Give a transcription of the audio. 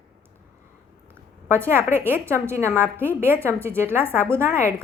પછી આપણે એક ચમચીના માપથી 2 ચમચી જેટલા સાબુદાણા એડ.